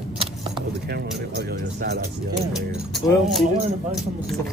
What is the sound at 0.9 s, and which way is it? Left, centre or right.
Speech, right.